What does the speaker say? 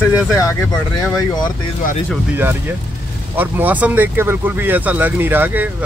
जैसे आगे बढ़ रहे हैं भाई और तेज बारिश होती जा रही है, और मौसम देख के बिल्कुल भी ऐसा लग नहीं रहा कि